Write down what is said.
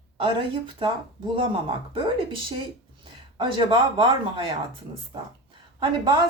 Arayıp da bulamamak. Böyle bir şey acaba var mı hayatınızda? Hani bazı